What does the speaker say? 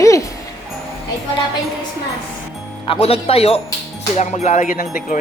Kahit wala pa yung Christmas. Ako nagtayo, sila ang maglalagay ng decoration.